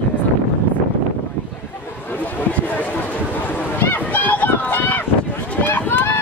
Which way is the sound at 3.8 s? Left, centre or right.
Left.